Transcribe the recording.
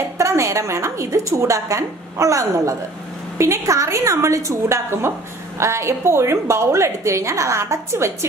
എത്ര നേരം വേണം ഇത് ചൂടാക്കാൻ ഉള്ളതെന്നുള്ളത്. പിന്നെ കറി നമ്മൾ ചൂടാക്കുമ്പോൾ എപ്പോഴും ബൗൾ എടുത്തു കഴിഞ്ഞാൽ അത് അടച്ച് വെച്ച്.